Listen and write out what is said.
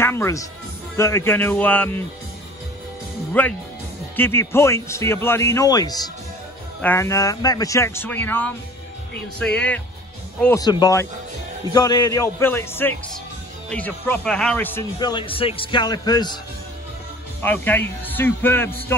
Cameras that are going to give you points for your bloody noise. And Mecmecheck swinging arm, you can see here, awesome bike. You got here the old Billet 6. These are proper Harrison Billet 6 calipers. Okay, superb stock.